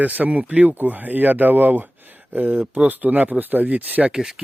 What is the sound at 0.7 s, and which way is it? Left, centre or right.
Speech, right.